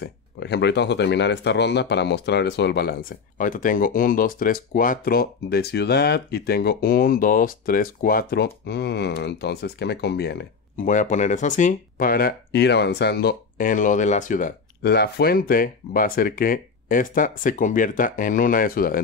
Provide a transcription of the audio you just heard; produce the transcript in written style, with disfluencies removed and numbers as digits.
Por ejemplo, ahorita vamos a terminar esta ronda para mostrar eso del balance. Ahorita tengo 1, 2, 3, 4 de ciudad y tengo 1, 2, 3, 4. Entonces, ¿qué me conviene? Voy a poner eso así para ir avanzando en lo de la ciudad. La fuente va a hacer que esta se convierta en una de ciudad.